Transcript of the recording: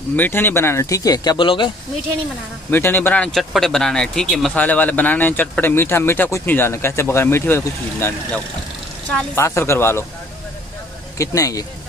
मीठे नहीं बनाना, ठीक है? क्या बोलोगे? मीठे नहीं बनाना। मीठे नहीं बनाना, चटपटे बनाना है, ठीक है? मसाले वाले बनाने हैं, चटपटे, मीठा मीठा कुछ नहीं डालना, कहते बगैर मीठे वाले कुछ नहीं डालना। जाओ 40। पार्सल करवा लो। कितने हैं ये?